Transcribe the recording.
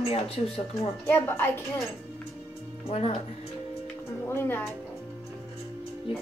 Me out too, so come on. Yeah, but I can't. Why not? I'm holding the iPad. You